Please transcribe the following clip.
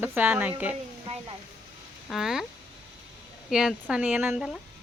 Fan ಆಕೆ. In my life. ಹಾಂ, ಏನು ಸಣ್ಣ ಏನಂದಲ್ಲ?